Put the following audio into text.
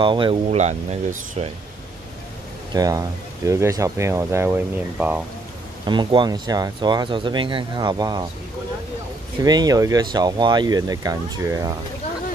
会污染那个水。对啊，有一个小朋友在喂面包。我们逛一下，走啊走，这边看看好不好？这边有一个小花园的感觉啊。